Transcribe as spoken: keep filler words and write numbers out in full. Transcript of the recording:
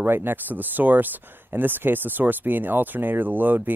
Right next to the source. In this case, the source being the alternator, the load being